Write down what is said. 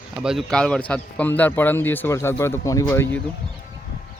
આ બાજુ કાલ વરસાદ, પમદાર પરમ દિવસે વરસાદ પડ્યો તો પાણી ભરાઈ ગયું હતું.